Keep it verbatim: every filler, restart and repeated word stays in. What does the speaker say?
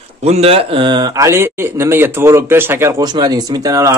Bunda e, Ali nimaga tvorogga shakar qo'shmading, smetana?